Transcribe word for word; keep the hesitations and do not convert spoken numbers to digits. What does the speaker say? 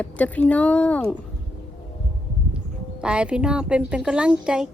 จ้ะพี่น้อง ไปพี่น้องเป็นเป็นกำลังใจ